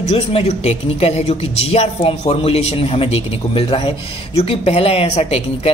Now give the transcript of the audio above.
जो इसमें जो टेक्निकल है जो कि GR form formulation में हमें देखने को मिल रहा है, जो कि पहला ऐसा टेक्निकल।